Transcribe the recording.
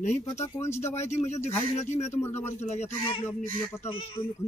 नहीं पता कौन सी दवाई थी, मुझे दिखाई भी नहीं थी। मैं तो मुरादाबाद चला गया था, मैं अपने अपने पता उसको।